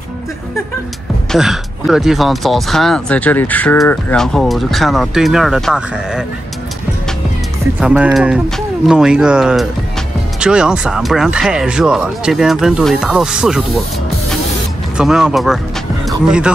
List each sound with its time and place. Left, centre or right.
1.3 s speech: centre
7.8 s speech: centre
15.0 s speech: centre